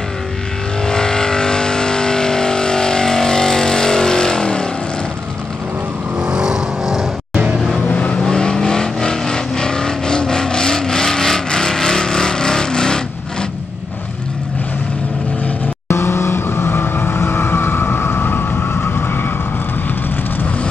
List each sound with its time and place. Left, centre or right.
0.8 s vehicle: centre
6.1 s vehicle: right
7.9 s vehicle: left
8.2 s vehicle: centre
16.0 s vehicle: left